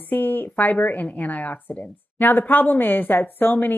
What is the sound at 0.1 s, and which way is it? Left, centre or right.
Speech, left.